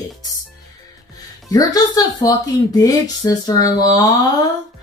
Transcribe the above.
You're just a fucking bitch, sister-in-law.